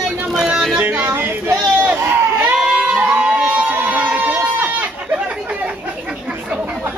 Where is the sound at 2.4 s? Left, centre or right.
Right.